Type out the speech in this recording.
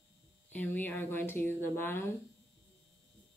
And we are going to use the bottom.